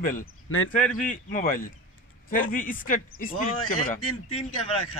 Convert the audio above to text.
नहीं। फिर भी मोबाइल, फिर भी स्पीड कैमरा। एक दिन 3 कैमरा।